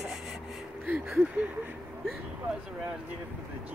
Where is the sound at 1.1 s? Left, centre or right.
Right.